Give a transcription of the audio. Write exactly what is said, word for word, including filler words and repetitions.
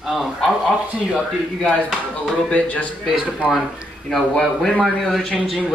Um, I'll, I'll continue to update you guys a little bit just based upon, you know, what when my meals are changing.